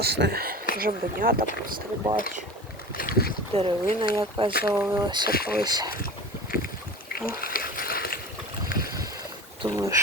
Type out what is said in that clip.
Жабенята пострибають. Деревина якась завалилася колись. Думаю,